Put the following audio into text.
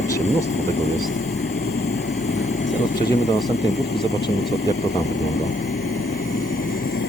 Mnóstwo tego jest. Zaraz przejdziemy do następnej budki, zobaczymy, jak to tam wygląda.